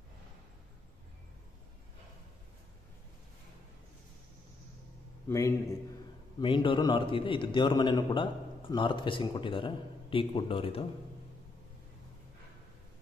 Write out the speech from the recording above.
Main door north ಇದೆ. ಇದು ದೇವ್ರ ಮನೆಯೂ ಕೂಡ ನಾರ್ತ್ ಫೇಸಿಂಗ್ ಕೊಟ್ಟಿದ್ದಾರೆ. Teak wood door ಇದು.